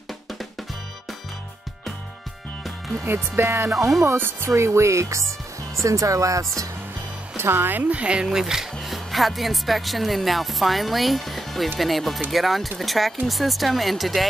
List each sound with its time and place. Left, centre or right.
3.1 s speech: right
3.7 s speech: centre
4.2 s speech: right
4.5 s speech: right
5.9 s speech: right
7.3 s speech: right
7.7 s speech: right; by 14.2 s centre